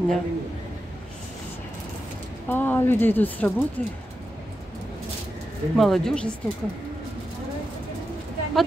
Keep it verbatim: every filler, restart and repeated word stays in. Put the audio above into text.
Дня. А люди идут с работы. Молодежи столько. А